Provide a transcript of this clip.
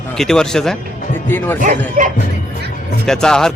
किती वर्षाचा आहे? ते 3 वर्षाचं आहे. त्याचा आहार.